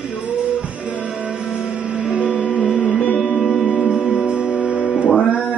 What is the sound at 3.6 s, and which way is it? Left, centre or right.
Music, centre.